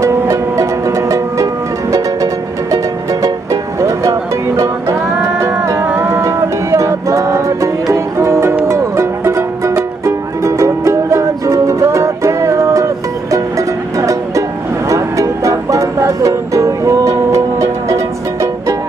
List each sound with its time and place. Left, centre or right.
0.0 s music: right
5.4 s music: right
5.9 s music: right
6.2 s music: right